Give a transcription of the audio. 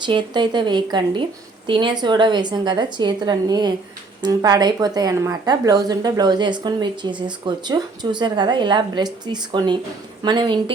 చేత్తో అయితే వేయకండి, తినే సోడా వేసాం కదా, చేతులన్నీ పాడైపోతాయి అన్నమాట. బ్లౌజ్ ఉంటే బ్లౌజ్ వేసుకొని మీరు చేసేసుకోవచ్చు. చూసారు కదా, ఇలా బ్రష్ తీసుకొని మనం ఇంటికి.